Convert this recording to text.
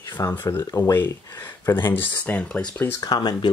You found a way for the hinges to stay in place, please comment below.